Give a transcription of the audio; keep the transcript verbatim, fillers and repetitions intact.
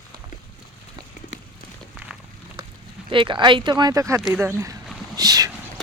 ते एक आई तर माहित खाते दाणे.